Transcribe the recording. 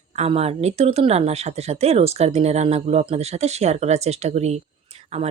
আমার নিত্য নতুন রান্নার সাথে সাথে রোজকার দিনের রান্নাগুলো আপনাদের সাথে শেয়ার করার চেষ্টা করি। আমার।